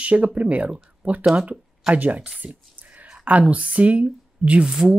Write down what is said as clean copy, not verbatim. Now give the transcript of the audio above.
Chega primeiro. Portanto, adiante-se. Anuncie, divulgue.